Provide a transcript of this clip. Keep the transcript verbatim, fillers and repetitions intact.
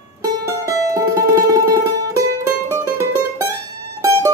(no speech)